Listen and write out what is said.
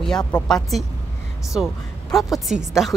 We have property. So properties that we